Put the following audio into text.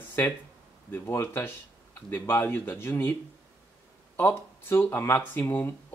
Set the voltage at the value that you need up to a maximum